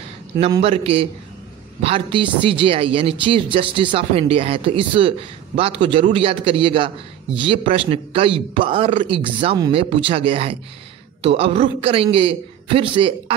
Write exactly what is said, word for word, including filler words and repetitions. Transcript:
Number के भारतीय सी जे आई यानी chief justice of India है। तो इस बात को ज़रूर याद करिएगा, ये प्रश्न कई बार एग्जाम में पूछा गया है। तो अब रुख करेंगे फिर से।